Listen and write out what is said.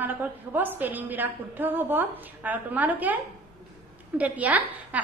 তোমালোকৰ কি হ'ব? স্পেলিংবিলাক শুদ্ধ হ'ব আৰু তোমালোকে তেতিয়া।